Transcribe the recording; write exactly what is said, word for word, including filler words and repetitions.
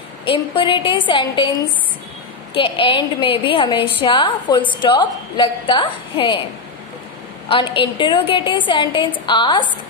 Imperative sentence के and में भी हमेशा फुल स्टॉप लगता है। An interrogative sentence ask.